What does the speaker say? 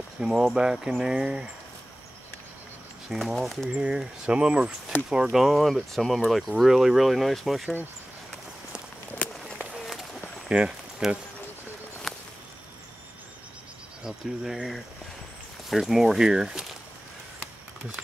See them all back in there. See them all through here. Some of them are too far gone, but some of them are like really, really nice mushrooms. Yeah, yeah. Out through there. There's more here.